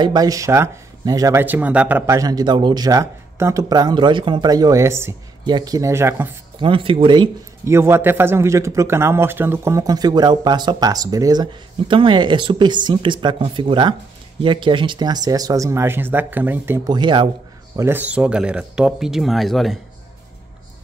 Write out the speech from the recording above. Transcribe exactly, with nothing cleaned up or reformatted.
Baixar, né, já vai te mandar para a página de download já, tanto para Android como para iOS. E aqui, né, já configurei e eu vou até fazer um vídeo aqui pro canal mostrando como configurar o passo a passo, beleza? Então é, é super simples para configurar e aqui a gente tem acesso às imagens da câmera em tempo real. Olha só, galera, top demais, olha.